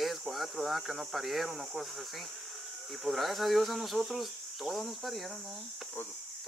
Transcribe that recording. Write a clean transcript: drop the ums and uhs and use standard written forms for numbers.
4, ¿verdad? Que no parieron o cosas así. Y pues gracias a Dios a nosotros, todos nos parieron, ¿no? Todo.